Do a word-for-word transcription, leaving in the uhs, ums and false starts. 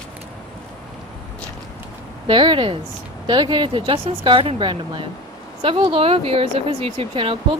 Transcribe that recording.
There it is, dedicated to Justin Scard and Randomland. Several loyal viewers of his YouTube channel pulled